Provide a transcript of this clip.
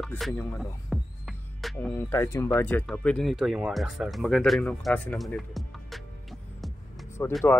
Gusto nyo ano, kung tight yung budget nyo, pwede nito yung RXR. Maganda rin ng klase naman ito. So dito.